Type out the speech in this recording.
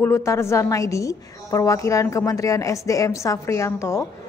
Tarzanaidi, Perwakilan Kementerian SDM Safrianto,